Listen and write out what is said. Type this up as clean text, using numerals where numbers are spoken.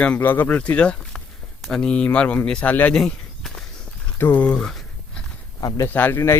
Blog upload થઈ જાય અને મારા મમ્મી સાલ્યા જઈ તો આપણે સાલરીના.